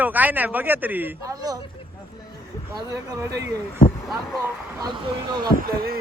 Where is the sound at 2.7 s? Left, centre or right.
Centre.